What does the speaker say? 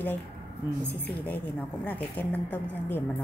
Đây. Cái CC đây thì nó cũng là cái kem nâng tông trang điểm mà nó.